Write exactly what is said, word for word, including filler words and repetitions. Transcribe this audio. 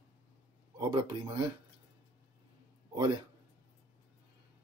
Obra-prima, né? Olha.